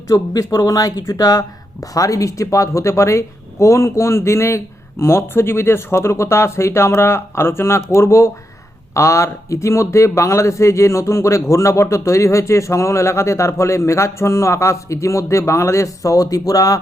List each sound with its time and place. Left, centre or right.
0.1 s speech: left